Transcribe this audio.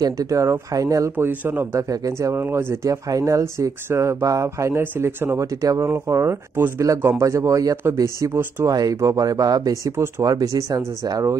Tentative আৰু final position of the vacancy। আপোনালোকৰ যেতিয়া ফাইনেল ছিক্স বা ফাইনেল চিলেকশ্যন হ'ব, তেতিয়া আপোনালোকৰ পোষ্টবিলাক গম পাই যাব। ইয়াতকৈ বেছি পোষ্টো আহিব পাৰে বা বেছি পোষ্ট হোৱাৰ বেছি চান্স আছে। আৰু।